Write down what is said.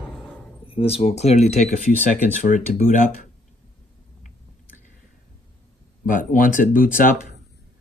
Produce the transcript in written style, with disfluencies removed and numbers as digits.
This will clearly take a few seconds for it to boot up. But once it boots up,